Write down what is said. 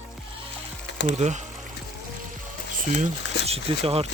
Burada suyun şiddeti artıyor.